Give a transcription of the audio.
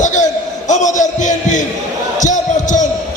থাকেন আমাদের বিএনপির চেয়ারপারসন।